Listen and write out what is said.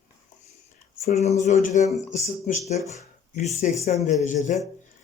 Fırınımızı önceden ısıtmıştık. 180 derecede.